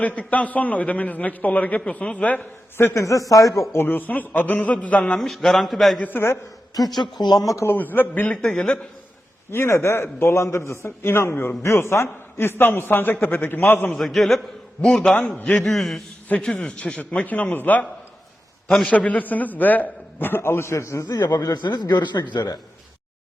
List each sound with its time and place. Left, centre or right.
0.0 s a man's voice: left
2.7 s a man's voice: left
3.8 s a man's voice: left
5.1 s a man's voice: centre
6.0 s a man's voice: left
7.0 s speech: left
7.5 s a man's voice: left
7.8 s a man's voice: left
8.3 s a man's voice: centre
9.5 s a man's voice: left
13.9 s a man's voice: centre
16.6 s a man's voice: centre
18.9 s a man's voice: left